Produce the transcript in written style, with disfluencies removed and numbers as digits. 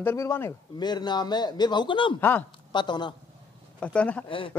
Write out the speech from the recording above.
तेरे बीरबानी का? मेरा नाम है, मेरे बहू का नाम? हाँ। पता ना। पता ना?